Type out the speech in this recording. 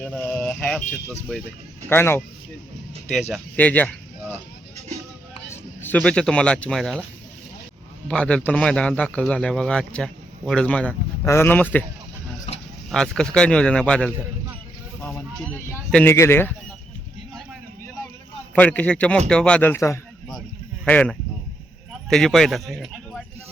हाय आमच्या इथलाच बैल आहे. काय नाव? तेजा. तेजा. हा. शुभेच्छा तुम्हाला आजच्या मैदानाला. बादल पण मैदानात दाखल झालाय बघा आजच्या वडज मैदान. दादा नमस्ते. आज कसं काय नियोजन आहे बादलचं? त्यांनी केले का? फडकेशेकच्या मोठ्या बादलचा आहे का नाही? त्याची पैदास आहे का?